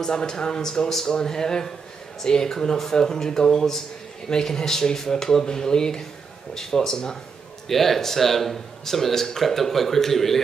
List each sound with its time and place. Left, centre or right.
0.0 s speech: left
7.6 s speech: centre